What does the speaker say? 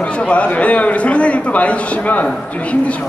주셔봐야 돼요. 왜냐면 우리 선생님 또 많이 주시면 좀 힘드셔.